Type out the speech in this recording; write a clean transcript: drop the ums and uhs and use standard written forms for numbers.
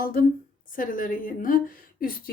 Aldım. Sarılarını üstü.